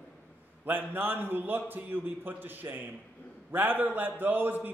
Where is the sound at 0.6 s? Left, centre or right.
Right.